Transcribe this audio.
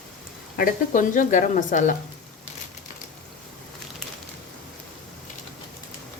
அடுத்து கொஞ்சம் கரம் மசாலா.